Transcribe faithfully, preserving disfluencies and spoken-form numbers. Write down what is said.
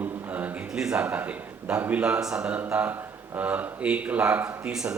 अ, घेतली जात आहे. दहावीला साधारणतः अ, एक लाख तीस हजार.